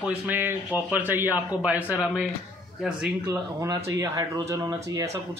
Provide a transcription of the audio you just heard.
इसमें कॉपर चाहिए आपको बायोसेरा में, या जिंक होना चाहिए, हाइड्रोजन होना चाहिए, ऐसा कुछ।